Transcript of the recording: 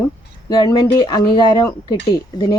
Government അംഗീകാരം കിട്ടി ഇതിന്.